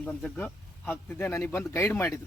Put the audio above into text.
ಒಂದೊಂದು ಜಗ್ಗು ಹಾಕ್ತಿದ್ದೆ. ನನಗೆ ಬಂದು ಗೈಡ್ ಮಾಡಿದ್ರು.